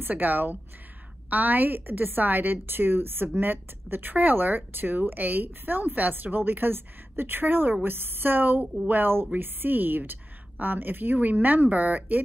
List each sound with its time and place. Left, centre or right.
0.0 s a woman's voice: right